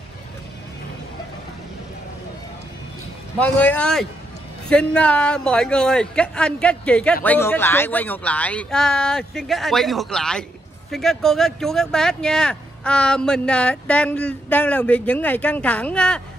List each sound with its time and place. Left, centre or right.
3.3 s speech: centre